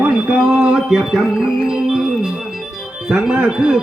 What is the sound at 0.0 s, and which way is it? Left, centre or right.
Speech, centre.